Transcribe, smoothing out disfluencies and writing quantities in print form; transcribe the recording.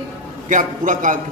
क्या पूरा?